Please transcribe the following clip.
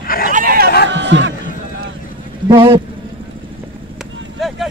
बहुत।